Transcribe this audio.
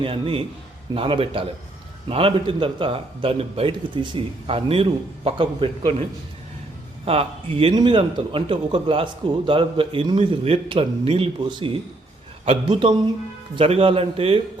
ధాన్యాన్ని నానబెట్టాలి. నానబెట్టిన తర్వాత దాన్ని బయటకు తీసి ఆ నీరు పక్కకు పెట్టుకొని 8 అంతలు అంటే ఒక గ్లాస్కు దాదాపుగా 8 రెట్ల నీళ్ళు పోసి అద్భుతం జరగాలంటే.